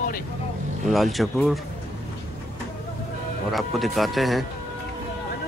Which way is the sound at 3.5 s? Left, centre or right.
Centre.